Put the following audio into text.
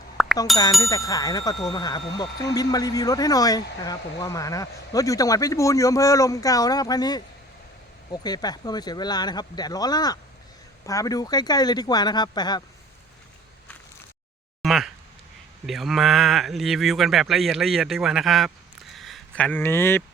ต้องการที่จะขายนะก็โทรมาหาผมบอกช่างบินมารีวิวรถให้หน่อยนะครับผมก็มานะรถอยู่จังหวัดเพชรบูรณ์อยู่อำเภอหล่มเก่านะครับคันนี้ โอเคไปเพื่อไม่เสียเวลานะครับแดดร้อนแล้วนะ พาไปดูใกล้ๆเลยดีกว่านะครับไปครับ มา เดี๋ยวมารีวิวกันแบบละเอียดละเอียดดีกว่านะครับ คันนี้